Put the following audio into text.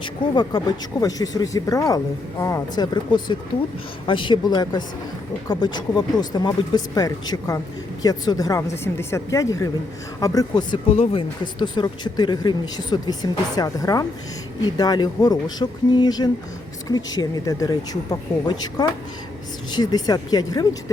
Кабачкова, кабачкова, щось розібрали. А, це абрикоси тут. А ще була якась кабачкова просто, мабуть, без перчика. 500 грам за 75 гривень. Абрикоси половинки 144 гривні 680 грам. І далі горошок Ніжин. З ключем іде, до речі, упаковочка. 65 гривень.